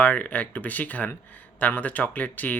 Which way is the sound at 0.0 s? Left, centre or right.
Left.